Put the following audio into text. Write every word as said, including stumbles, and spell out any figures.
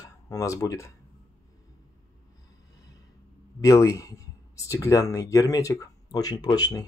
У нас будет белый стеклянный герметик, очень прочный.